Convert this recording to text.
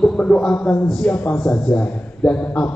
Untuk mendoakan siapa saja dan apa.